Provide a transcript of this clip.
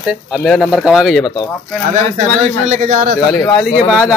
अब मेरा नंबर कब आएगा ये बताओ। अबे अभी लेके जा रहा है। दिवाली के बाद।